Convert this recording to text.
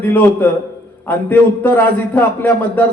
दिलं होतं आणि ते उत्तर आज इथं आपल्या मतदार.